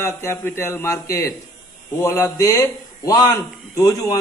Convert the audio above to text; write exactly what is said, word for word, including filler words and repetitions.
Capital market. Who all are they? One, those one.